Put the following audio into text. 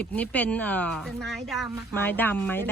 นี่เป็น เป็นไม้ดำอะค่ะ ไม้ดำไม้